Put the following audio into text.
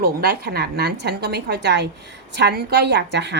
หลงได้ขนาดนั้น ฉันก็ไม่เข้าใจ ฉันก็อยากจะหา